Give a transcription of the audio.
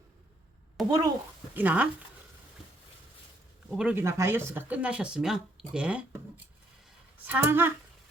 오버록이나 바이어스가 끝나셨으면 이제 상하.